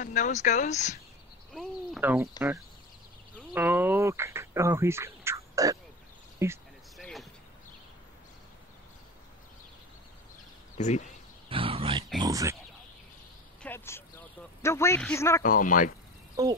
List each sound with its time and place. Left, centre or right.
0.0 s speech: left
1.5 s speech: centre
3.5 s speech: centre
6.4 s a sound: centre
10.8 s speech: left
11.4 s a sound: centre
12.2 s speech: centre
13.6 s a sound: centre
15.4 s speech: left
16.4 s speech: centre